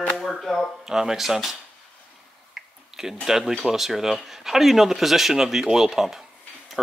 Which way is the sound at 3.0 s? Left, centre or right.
Centre.